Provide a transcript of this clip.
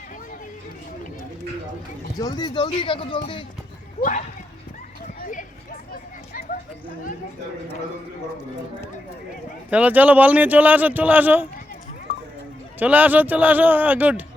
জলদি জলদি কাকু জলদি। চলো চলো, বল নিয়ে চলে আসো, চলে আসো, চলে আসো, চলে আসো। গুড।